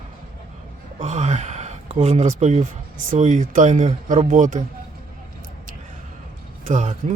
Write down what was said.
Ой, кожен розповів свої тайни роботи. Так, ну.